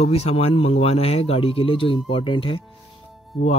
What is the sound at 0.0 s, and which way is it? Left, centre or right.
Speech, left.